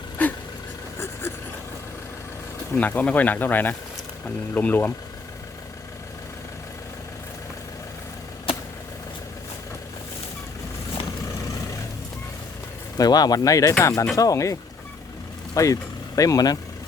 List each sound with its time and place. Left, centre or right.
0.2 s vehicle: centre
0.9 s a sound: left
2.7 s speech: centre
13.0 s speech: left